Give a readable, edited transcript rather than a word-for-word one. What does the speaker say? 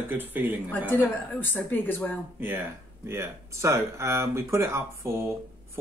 A good feeling about I did it. It was so big as well. Yeah, yeah. So we put it up for